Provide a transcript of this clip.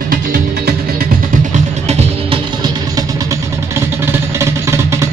(no speech)